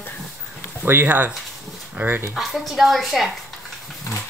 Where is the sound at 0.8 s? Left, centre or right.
Right.